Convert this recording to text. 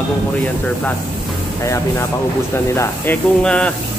Bagong Korean surplus. Kaya pinapaubos na nila. Eh kung